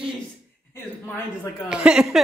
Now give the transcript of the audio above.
His mind is like a...